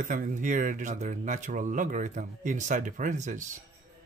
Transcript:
In here, there's another natural logarithm inside the parentheses.